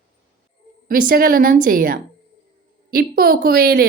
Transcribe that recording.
വിശകലനം ചെയ്യാം. ഇപ്പോക്കുവെയിൽ.